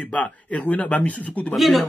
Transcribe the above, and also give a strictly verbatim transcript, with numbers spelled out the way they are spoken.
Eruina bamisusu kutu.